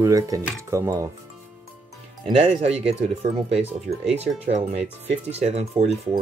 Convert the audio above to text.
Cooler can just come off. And that is how you get to the thermal paste of your Acer TravelMate 5744